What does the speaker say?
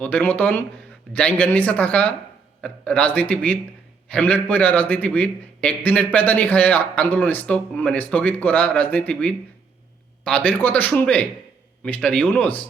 তোদের মতন জাইঙ্গার নিচে থাকা রাজনীতিবিদ, হ্যামলেট পয়রা রাজনীতিবিদ, একদিনের পেদানি খায় আন্দোলন স্থগিত করা রাজনীতিবিদ, তাদের কথা শুনবে মিস্টার ইউনূস?